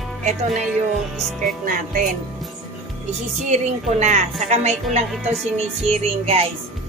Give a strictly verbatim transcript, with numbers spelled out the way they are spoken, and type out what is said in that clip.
Ito na yung skirt natin. Isisiring ko na. Sa kamay ko lang ito sinisiring, guys.